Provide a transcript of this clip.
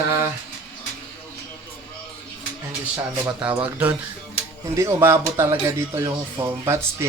Hindi siya, ano ba tawag doon? Hindi umabot talaga dito yung foam, but still.